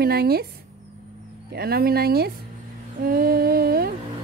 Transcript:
Menangis? Kayak Naomi nangis?